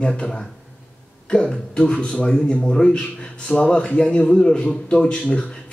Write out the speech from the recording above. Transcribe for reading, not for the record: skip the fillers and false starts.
Метра. Как душу свою не мурыжь, в словах я не выражу точных.